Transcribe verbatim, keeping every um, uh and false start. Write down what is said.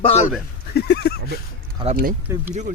চলবে, খারাপ নেই।